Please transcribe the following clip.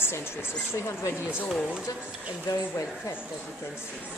Century, so 300 years old and very well kept, as you can see.